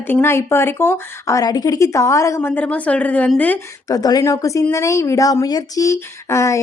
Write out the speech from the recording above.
பார்த்தீங்கன்னா, இப்போ வரைக்கும் அவர் அடிக்கடிக்கு தாரக மந்திரமாக சொல்கிறது வந்து தொலைநோக்கு சிந்தனை, விடாமுயற்சி.